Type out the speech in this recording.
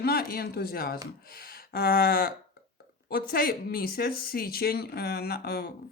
І ентузіазм. Оцей місяць, січень,